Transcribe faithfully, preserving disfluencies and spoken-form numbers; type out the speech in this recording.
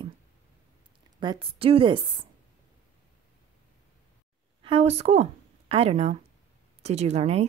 Let's do this. How was school? I don't know. Did you learn anything?